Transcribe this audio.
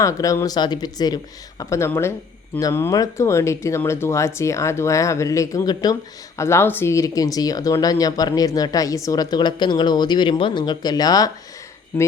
ആഗ്രഹങ്ങളും സാധിപ്പിച്ചു തരും. അപ്പോൾ നമ്മൾക്ക് വേണ്ടിയിട്ട് നമ്മൾ ദുആ ചെയ്യുക. ആ ദുആ അവരിലേക്കും കിട്ടും, അള്ളാഹു സ്വീകരിക്കുകയും ചെയ്യും. അതുകൊണ്ടാണ് ഞാൻ പറഞ്ഞിരുന്നത് കേട്ടോ. ഈ സൂറത്തുകളൊക്കെ നിങ്ങൾ ഓതി വരുമ്പോൾ നിങ്ങൾക്ക് എല്ലാ